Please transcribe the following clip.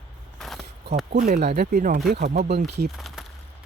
ขอบคุณหลายๆเด้อพี่น้องที่เข้ามาเบิ่งคลิป